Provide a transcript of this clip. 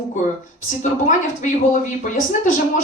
Всі турбування в твоїй голові, пояснити же можна.